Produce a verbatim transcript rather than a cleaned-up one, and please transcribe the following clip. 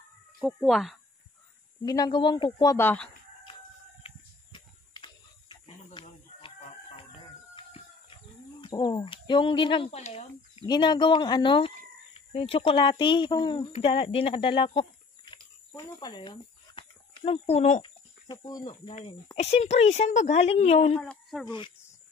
Kukwa. Ginagawang kukwa ba? Oo. Yung ginag ginagawang ano, yung tsokolate, yung dala, dinadala ko. Puno pala yun? Anong puno? Sa puno, galing. Eh, siyempre, saan ba galing yun? Akala ko sa roots.